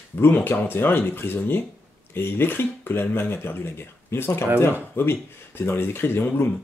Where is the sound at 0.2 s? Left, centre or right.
Left.